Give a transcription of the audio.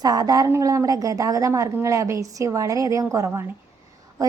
സാധാരണയുള്ള നമ്മുടെ ഗതാഗത മാർഗങ്ങളെ അപേക്ഷിച്ച് വളരെയധികം കുറവാണ്.